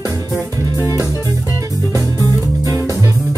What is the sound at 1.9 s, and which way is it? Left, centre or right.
Music, right.